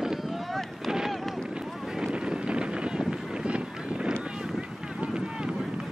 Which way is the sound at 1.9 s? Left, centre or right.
Centre.